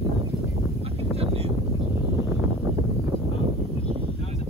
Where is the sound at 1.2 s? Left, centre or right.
Right.